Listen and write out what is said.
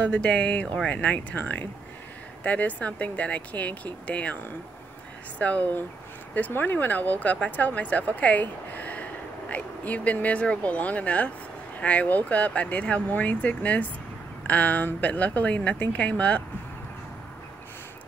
Of the day or at nighttime. That is something that I can keep down. So this morning when I woke up, I told myself, okay, you've been miserable long enough. I woke up, I did have morning sickness, but luckily nothing came up.